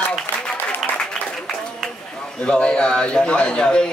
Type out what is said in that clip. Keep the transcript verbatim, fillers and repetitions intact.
Đây là giống như là những cái.